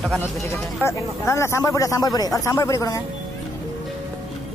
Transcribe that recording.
টকা note Gucci গৈছে। নহয়, சாம்பார் பொடி, சாம்பார் பொடி, சாம்பார் பொடி கொடுங்க।